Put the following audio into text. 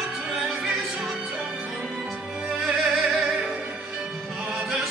È vissuto con te.